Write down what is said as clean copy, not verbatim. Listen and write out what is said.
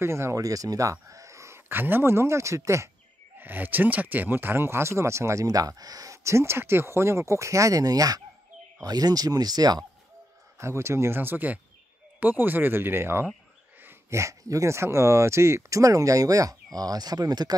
영상을 올리겠습니다. 감나무 농약 칠 때 전착제, 뭐 다른 과수도 마찬가지입니다. 전착제 혼용을 꼭 해야 되느냐, 이런 질문이 있어요. 아이고, 지금 영상 속에 뻐꾸기 소리가 들리네요. 예, 여기는 저희 주말 농장이고요. 사벌면 덕가.